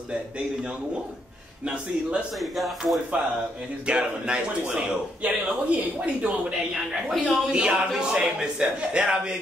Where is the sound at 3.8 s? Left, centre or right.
Right.